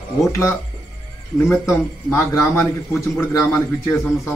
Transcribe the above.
ఓట్ల నిమిత్తం మా గ్రామానికి, కూచింపూడి గ్రామానికి విచ్చేసిన.